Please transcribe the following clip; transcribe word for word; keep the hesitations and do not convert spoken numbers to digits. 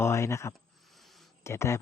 อยนะครับ จะได้